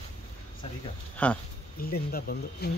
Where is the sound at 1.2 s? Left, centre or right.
Centre.